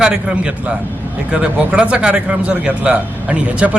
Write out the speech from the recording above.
कार्यक्रम घेतला, एखाद्या बोकडाचा कार्यक्रम जर घेतला आणि ह्याच्या.